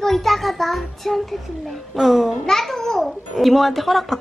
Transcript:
이거 이따가 나 지한테 줄래. 어. 나도. 이모한테 허락 받.